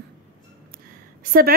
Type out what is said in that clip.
7.